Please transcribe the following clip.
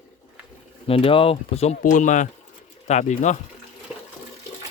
งั้นเดี๋ยวผสมปูนมา ตาบอีกเนาะ